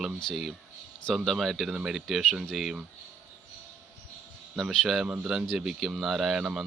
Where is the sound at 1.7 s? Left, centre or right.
Centre.